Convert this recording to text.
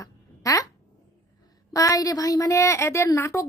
হ্যাঁ ভাই রে ভাই, মানে এদের নাটক।